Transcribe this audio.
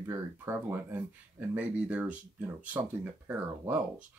Very prevalent, and maybe there's, you know, something that parallels.